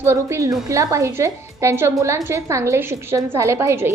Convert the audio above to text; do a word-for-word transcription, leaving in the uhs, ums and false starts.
स्वरूपी लुटला पाहिजे, त्यांच्या मुलांचे चांगले शिक्षण झाले पाहिजे.